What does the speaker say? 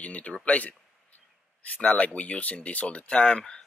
You need to replace it. It's not like we're using this all the time.